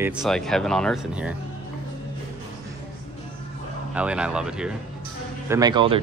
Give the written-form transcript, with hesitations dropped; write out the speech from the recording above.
It's like heaven on earth in here. Ellie and I love it here. They make all their